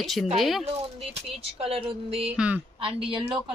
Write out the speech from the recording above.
వచ్చింది. ఉంది, peach colour ఉంది అండ్ ఎల్లో.